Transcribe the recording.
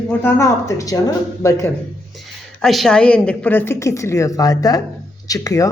Burada ne yaptık canım? Bakın. Aşağıya indik. Burası kesiliyor zaten. Çıkıyor.